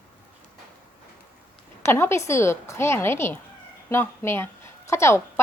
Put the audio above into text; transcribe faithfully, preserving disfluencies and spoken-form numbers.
คันเราไปซื้อแพงเลยนี่ เนาะแม่ เขาเจ้า